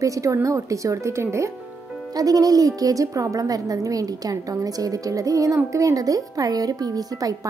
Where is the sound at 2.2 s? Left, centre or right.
Right.